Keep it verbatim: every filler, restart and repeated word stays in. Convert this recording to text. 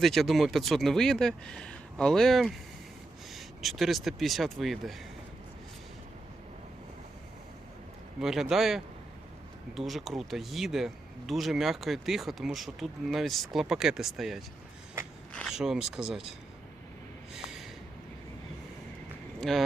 Я думаю, п'ятсот не виїде, але чотириста п'ятдесят виїде. Виглядає дуже круто. Їде дуже м'яко і тихо, тому що тут навіть склопакети стоять. Що вам сказати?